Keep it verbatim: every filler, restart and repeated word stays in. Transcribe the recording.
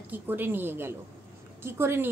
কি করে নিয়ে গেল, কি করে নিয়ে।